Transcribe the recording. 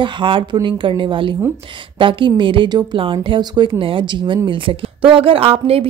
Hard pruning करने वाली हूँ ताकि मेरे जो प्लांट है उसको एक नया जीवन मिल सके। तो अगर आपने भी